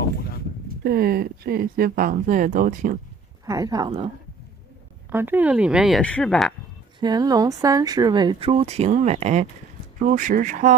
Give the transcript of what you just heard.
这些房子也都挺排场的。啊，这个里面也是吧？乾隆三世为朱廷美、朱时超。